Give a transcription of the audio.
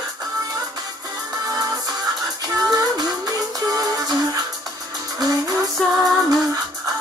Summer.